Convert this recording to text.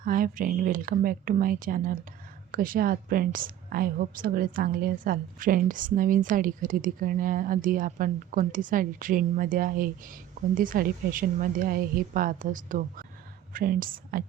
Hi friend, welcome back to my channel. कसे आहात friends? I hope सगळे चांगले असाल. फ्रेंड्स, नवीन साडी खरेदी करण्याआधी आपण कोणती साडी ट्रेंडमध्ये आहे, कोणती साडी फॅशनमध्ये आहे हे पाहत असतो. फ्रेंड्स.